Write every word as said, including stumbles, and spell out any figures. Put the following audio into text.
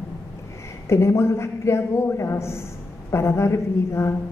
Tenemos las creadoras para dar vida.